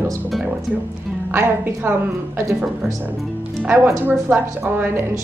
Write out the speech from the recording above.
Middle school that I went to. I have become a different person. I want to reflect on and